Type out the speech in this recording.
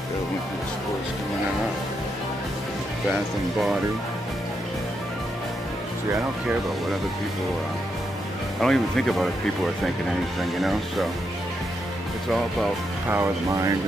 The Olympia Sports coming out. Bath and Body. See, I don't care about what other people, I don't even think about if people are thinking anything, you know? So it's all about the power of the mind.